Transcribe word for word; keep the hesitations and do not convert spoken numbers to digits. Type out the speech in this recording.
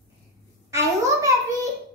I hope every